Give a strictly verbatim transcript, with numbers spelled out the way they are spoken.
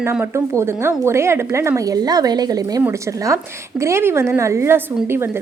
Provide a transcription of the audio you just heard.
மட்டும் போதுங்க. ஒரே அடுப்பில் நம்ம எல்லா வேலைகளையுமே முடிச்சிடலாம். கிரேவி வந்து நல்லா சுண்டி வந்து.